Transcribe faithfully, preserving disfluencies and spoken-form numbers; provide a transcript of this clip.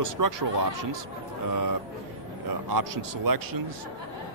Structural options, uh, uh, option selections,